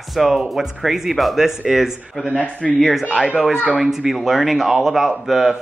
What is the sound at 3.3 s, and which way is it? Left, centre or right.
Speech, centre.